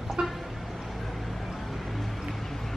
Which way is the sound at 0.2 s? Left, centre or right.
Right.